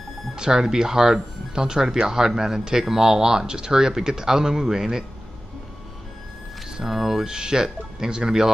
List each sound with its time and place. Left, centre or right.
0.4 s speech: centre
6.8 s speech: centre